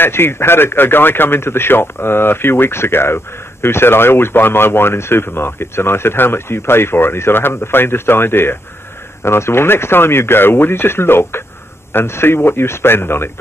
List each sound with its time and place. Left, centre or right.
0.0 s speech: left